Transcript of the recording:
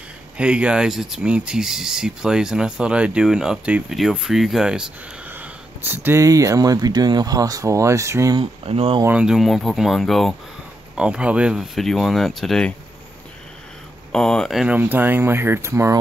Hey guys, it's me, TCC Plays, and I thought I'd do an update video for you guys. Today, I might be doing a possible live stream. I know I want to do more Pokemon Go. I'll probably have a video on that today. And I'm dyeing my hair tomorrow.